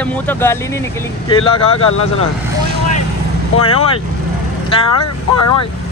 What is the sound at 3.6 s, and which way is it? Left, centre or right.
Speech, centre.